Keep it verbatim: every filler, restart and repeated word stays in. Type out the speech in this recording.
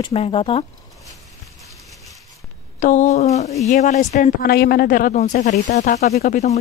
कुछ महंगा था। तो ये वाला स्टैंड था ना, ये मैंने देहरादून से ख़रीदा था। कभी कभी तो।